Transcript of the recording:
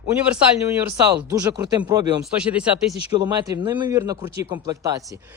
Універсальний універсал з дуже крутим пробігом, 160 тисяч кілометрів, неймовірно крутій комплектації.